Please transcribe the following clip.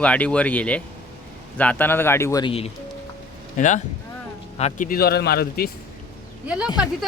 गाडी वर गेले, जातानाच गाडी वर गेली है ना. हा किती जोरात मारत होतीस? ये लवकर तिथं.